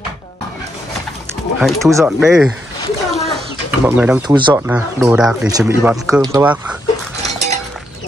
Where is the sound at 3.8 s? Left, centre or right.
Centre.